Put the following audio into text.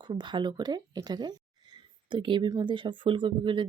খুব ভালো করে এটাকে। তো গ্রেভির মধ্যে সব ফুলকপিগুলো।